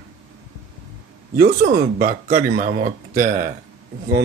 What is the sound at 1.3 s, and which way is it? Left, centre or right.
Speech, right.